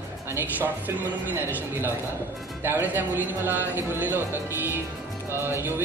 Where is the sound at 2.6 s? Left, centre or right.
Right.